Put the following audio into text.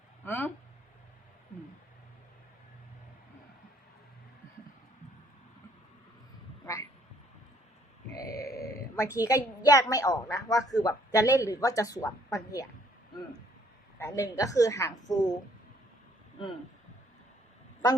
มา บางทีก็แยกไม่ออกนะว่าคือแบบจะเล่นหรือว่าจะสวมบางทีอ่ะ แต่หนึ่งก็คือหางฟู ต้อง